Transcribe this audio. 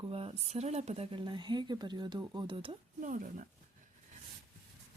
ಸರಳ ಪದಗಳನ್ನ ಹೇಗೆ ಬರೆಯೋದು, ಓದೋದು ನೋಡೋಣ.